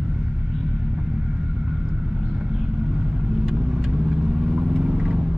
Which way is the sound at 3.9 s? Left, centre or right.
Right.